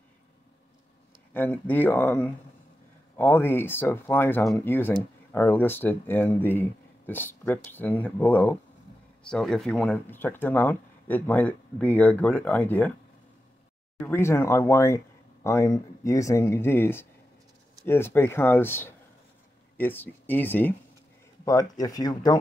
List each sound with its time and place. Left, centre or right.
1.3 s speech: centre
14.0 s speech: centre